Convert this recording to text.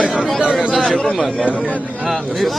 నువ్వు చెప్పమ్మా. మీరు.